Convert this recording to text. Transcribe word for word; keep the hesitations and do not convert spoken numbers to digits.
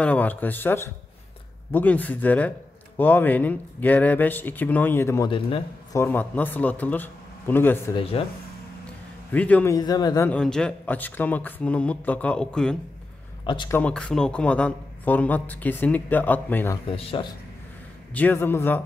Merhaba arkadaşlar. Bugün sizlere Huawei'nin G R beş iki bin on yedi modeline format nasıl atılır bunu göstereceğim. Videomu izlemeden önce açıklama kısmını mutlaka okuyun. Açıklama kısmını okumadan format kesinlikle atmayın arkadaşlar. Cihazımıza